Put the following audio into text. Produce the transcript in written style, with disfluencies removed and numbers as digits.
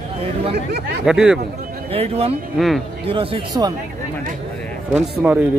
81. గట్టిగా చెప్పు. 81061. ఫ్రెండ్స్, మరి ఇది.